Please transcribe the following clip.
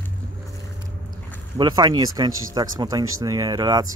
W ogóle fajnie jest kręcić tak spontaniczne relacje.